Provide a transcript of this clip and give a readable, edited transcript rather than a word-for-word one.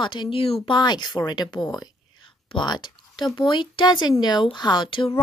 A new bike for the boy, but the boy doesn't know how to